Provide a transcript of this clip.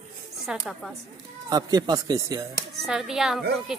Sir का पास। आपके पास कैसे आया? सर दिया हमको कि।